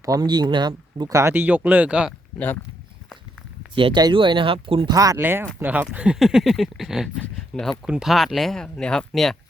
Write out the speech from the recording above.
พร้อมยิงนะครับ ลูกค้าที่ยกเลิกก็นะครับ เสียใจด้วยนะครับ คุณพลาดแล้วนะครับ นะครับ คุณพลาดแล้วนะครับ เนี่ย